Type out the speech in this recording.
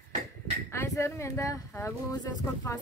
Azizlarim, endi bugun o'zingiz ko'rib.